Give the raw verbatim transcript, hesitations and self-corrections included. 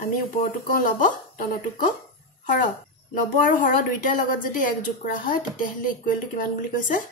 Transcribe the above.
আমি ওপৰটোক কওঁ লব, তলটোক কওঁ হৰ। লব আৰু হৰ দুইটাৰ লগত যদি এক যোগ কৰা হয়, তেতিয়াহ'লে ইকুৱেলটো কিমান বুলি কৈছে?